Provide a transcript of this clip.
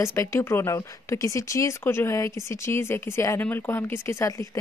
Respective pronoun. तो किसी चीज़ को जो है, किसी चीज़ या किसी एनिमल को हम किसके साथ लिखते?